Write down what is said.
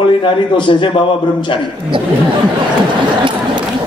નારી તો સેજે બાબા બ્રહ્મચારી.